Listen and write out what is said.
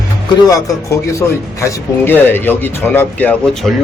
그리고 아까 거기서 다시 본 게 여기 전압계하고 전류.